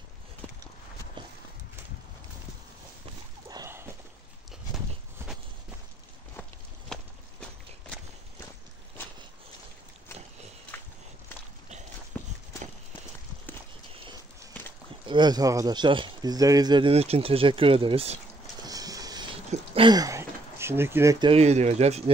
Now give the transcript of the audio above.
Evet arkadaşlar, bizleri izlediğiniz için teşekkür ederiz. Şimdi inekleri yedireceğiz.